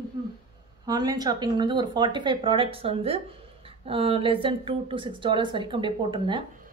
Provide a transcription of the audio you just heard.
Online shopping வந்து ஒரு 45 products வந்து less than $2 to $6 வரைக்கும் அப்படியே போட்டிருந்தேன்.